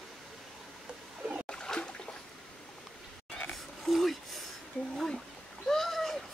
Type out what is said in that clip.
โอ้ย โอ้ย